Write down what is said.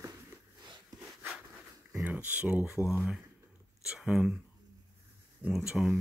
We got Soulfly, 10, One Ton.